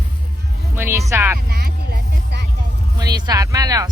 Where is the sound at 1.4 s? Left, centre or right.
Right.